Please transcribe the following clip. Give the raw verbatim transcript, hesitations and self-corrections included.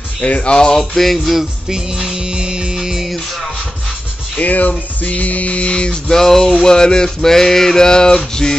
And all things is C's. M Cs know what it's made of, G.